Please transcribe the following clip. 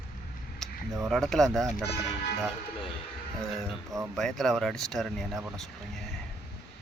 இந்த ஒரு இடத்துல அந்த இடத்துல இந்த பயத்தில் அவர் அடிச்சிட்டாரு. நீ என்ன பண்ண சொல்கிறீங்க?